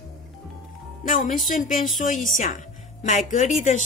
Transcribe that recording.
那我们顺便说一下，买蛤蜊的。